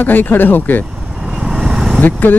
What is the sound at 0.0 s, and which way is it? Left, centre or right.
Speech, left.